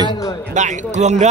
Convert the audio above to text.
Đại Cường.